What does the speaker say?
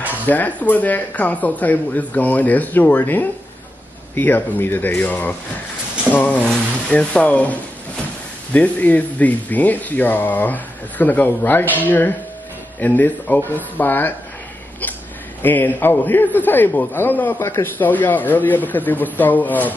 That's where that console table is going. That's Jordan. He helping me today, y'all. And so this is the bench, y'all. It's gonna go right here in this open spot. And oh, here's the tables. I don't know if I could show y'all earlier because it was so